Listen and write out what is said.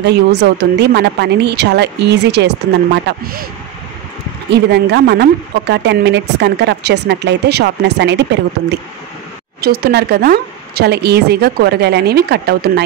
Use అవుతుంది, మన పనిని చాలా ఈజీ చేస్తుందన్నమాట. ఈ విధంగా మనం ఒక 10 మినిట్స్ కనుక రబ్ చేసినట్లయితే షార్ప్నెస్ అనేది పెరుగుతుంది. చూస్తున్నారు కదా, చాలా ఈజీగా కూరగాయలు అనేవి కట్ అవుతున్నాయి.